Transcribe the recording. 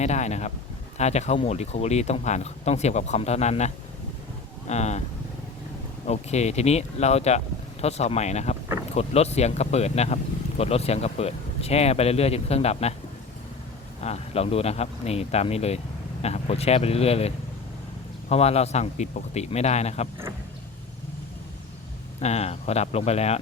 ไม่ได้นะครับ ถ้าจะเข้าโหมด Recovery ต้องเสียบกับคอมเท่านั้นนะ โอเค ทีนี้เราจะทดสอบใหม่นะครับ กดลดเสียงกับเปิดนะครับ กดลดเสียงกับเปิด แช่ไปเรื่อยๆจนเครื่องดับนะ ลองดูนะครับ นี่ตามนี้เลยนะครับ กดแช่ไปเรื่อยๆเลย เพราะว่าเราสั่งปิดปกติไม่ได้นะครับ พอดับลงไปแล้ว